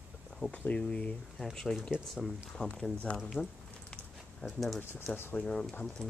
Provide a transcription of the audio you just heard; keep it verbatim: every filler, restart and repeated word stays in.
Hopefully we actually get some pumpkins out of them. I've never successfully grown pumpkins.